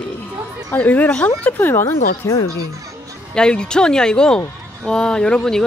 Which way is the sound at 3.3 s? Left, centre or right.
Centre.